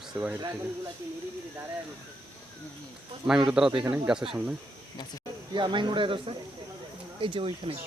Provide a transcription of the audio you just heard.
বাইরে থেকে। মাইম একটু দাঁড়াতো এখানে গাছের সামনে। ইয়া মাইন উড়াই দাও এই যে ওইখানে।